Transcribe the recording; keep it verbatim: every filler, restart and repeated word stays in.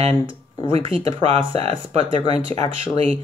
repeat the process, but they're going to actually